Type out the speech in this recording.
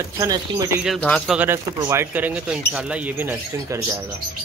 अच्छा nesting material घास वगैरह इसको प्रोवाइड करेंगे तो इंशाल्लाह ये भी नेस्टिंग कर जाएगा।